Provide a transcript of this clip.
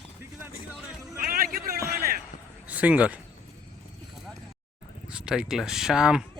Single. ஸ்ட்ரைக்கில் ஷாம்.